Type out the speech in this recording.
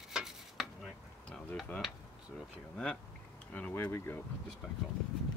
Right, that'll do for that. So okay on that. And away we go. Put this back on.